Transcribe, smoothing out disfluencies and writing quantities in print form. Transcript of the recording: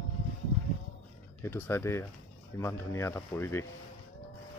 সেইটো চাইডে ইমান ধুনীয়া এটা পৰিৱেশ।